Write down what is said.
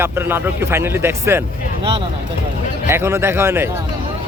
আপনার নাটক কি ফাইনালি দেখছেন? না না না, দেখা হয়নি। এখনো দেখা হয় নাই?